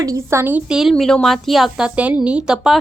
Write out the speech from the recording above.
ડીસાની તેલ મિલોમાંથી આવતા તેલની તપાસ.